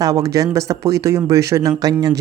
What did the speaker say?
Tawag dyan. Basta po ito yung version ng kanyang.